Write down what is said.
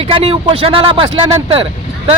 ठिकाणी उपोषणाला बसल्यानंतर तर.